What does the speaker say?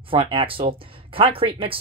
Front axle. Concrete mix.